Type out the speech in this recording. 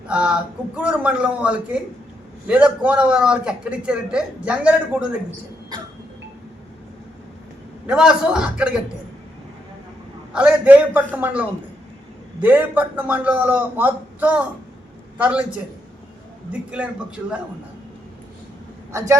కుక్కునూరు మండలం వాళ్ళకి లేదా కూనవరం వాళ్ళకి ఎక్కడ ఇచ్చారంటే జంగారెడ్డిగూడెం దగ్గర ఇచ్చారు. నివాసం అక్కడ కట్టారు. అలాగే దేవీపట్నం మండలం ఉంది. దేవీపట్నం మండలంలో మొత్తం తరలించారు. దిక్కులేని పక్షుల్లా ఉన్నారు. అంచేత.